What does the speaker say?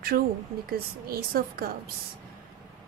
True, because Ace of Cups.